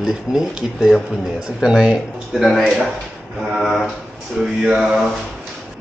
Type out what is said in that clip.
Lift ni kita yang punya. So kita naik, kita dah naik dah. So we are.